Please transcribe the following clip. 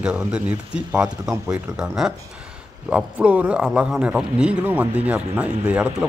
இங்கே வந்து நிறுத்தி பார்த்துட்டு தான் போயிட்டுருக்காங்க. அவ்வளோ ஒரு அழகான இடம். நீங்களும் வந்தீங்க அப்படின்னா இந்த இடத்துல.